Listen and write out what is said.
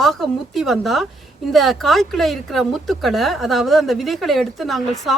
ஆக முத்தி வந்தால் இந்த காய்க்குள்ளே இருக்கிற முத்துக்களை, அதாவது அந்த விதைகளை எடுத்து நாங்கள்